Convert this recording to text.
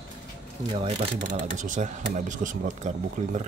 Nyalanya pasti bakal agak susah karena habis gue semprot karbo cleaner.